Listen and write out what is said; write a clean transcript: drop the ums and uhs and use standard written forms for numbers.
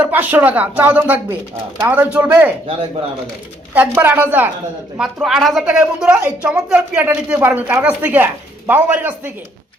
500 টাকা চাওয়া দাম থাকবে। হ্যাঁ। দাম চলবে? যার একবার 8,000 টাকা। একবার 8,000। 8,000 টাকা। মাত্র 8,000 টাকায় বন্ধুরা এই চমৎকার পেয়ারটা নিতে পারবেন। কার কাছ থেকে? বাবা বাড়ির কাছ থেকে।